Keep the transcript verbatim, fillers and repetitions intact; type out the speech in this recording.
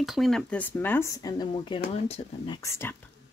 Clean up this mess and then we'll get on to the next step.